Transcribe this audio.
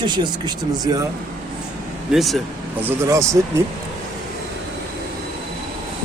Köşeye sıkıştınız ya. Neyse, fazla da rahatsız etmeyeyim.